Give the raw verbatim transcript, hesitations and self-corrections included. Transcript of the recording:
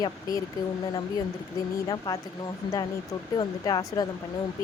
அப்படியே இருக்குது, உன்னை நம்பி வந்திருக்குது, நீ தான் பார்த்துக்கணும், இந்தா நீ தொட்டு வந்துட்டு ஆசீர்வாதம் பண்ணு, உன்.